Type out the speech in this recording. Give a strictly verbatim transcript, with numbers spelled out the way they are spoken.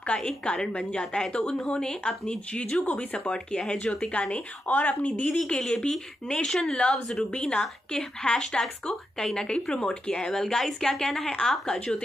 का एक कारण बन जाता है। तो उन्होंने अपनी जीजू को भी सपोर्ट किया है ज्योतिका ने, और अपनी दीदी के लिए भी नेशन लव्स रुबीना के हैशटैग्स को कहीं ना कहीं प्रमोट किया है। वेल गाइस, क्या कहना है आपका ज्योतिका?